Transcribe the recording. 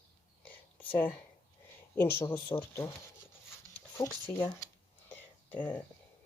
Це іншого сорту фуксія.